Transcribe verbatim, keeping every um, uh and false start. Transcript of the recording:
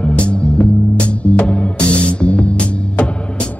(no speech)